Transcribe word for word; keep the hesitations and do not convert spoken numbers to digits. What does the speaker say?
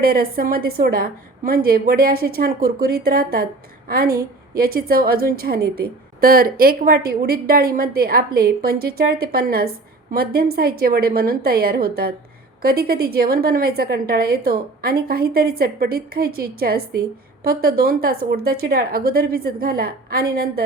रस्स्यामध्ये सोडा, म्हणजे वडे असे छान कुरकुरीत राहतात आणि याची चव अजून छान येते. तर एक वाटी उडीद डाळीमध्ये आपले पंचेचाळीस ते पन्नास मध्यम साईजचे वडे बनवून तयार होतात. कधी कधी जेवण बनवायचा कंटाळा येतो आणि काहीतरी चटपटीत खायची इच्छा असते. फक्त दोन तास उडदाची डाळ अगोदर भिजत घाला आणि नंतर.